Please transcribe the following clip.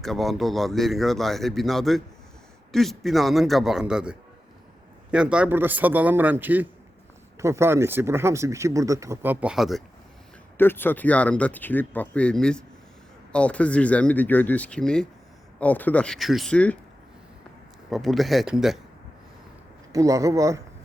Qabağında olan Leningrad layihə binadır. Düz binanın qabağındadır. Yəni daha burada sadalamıram ki, torpaq neçə. Bura hamısı bir ki, burada torpaq bahadır. 4 sot yarımda tikilib bax bu evimiz. 6 zirzəmidir gördüyünüz kimi. 6 daş kürsü. Bax burada həyətində bulağı var.